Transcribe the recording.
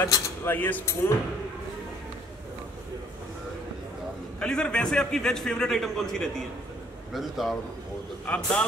आज लाइए स्पून। खाली सर, वैसे आपकी veg favourite item कौन सी रहती है? मेरी दाल बहुत अच्छी। आप दाल।